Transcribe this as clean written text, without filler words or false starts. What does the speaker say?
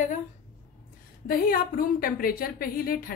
दही आप room temperature पे ही लें,